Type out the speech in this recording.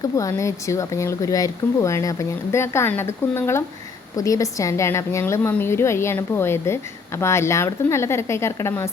പോകാമെന്ന് വെച്ചു. അപ്പോൾ ഞങ്ങൾ ഗുരുവായൂർക്കും പോവാണ്. അപ്പോൾ ഞങ്ങൾ ഇത് കാണുന്നത് കുന്നംകുളം പുതിയ ബസ് സ്റ്റാൻഡാണ്. അപ്പോൾ ഞങ്ങൾ മമ്മിയൂർ വഴിയാണ് പോയത്. അപ്പോൾ എല്ലായിടത്തും നല്ല തിരക്കായി കർക്കിടക മാസം.